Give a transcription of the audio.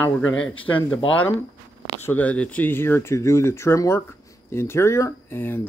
Now we're going to extend the bottom so that it's easier to do the trim work, the interior, and